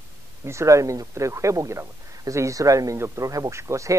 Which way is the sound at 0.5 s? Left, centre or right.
Right.